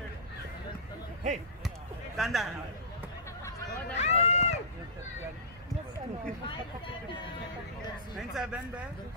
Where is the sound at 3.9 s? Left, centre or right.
Left.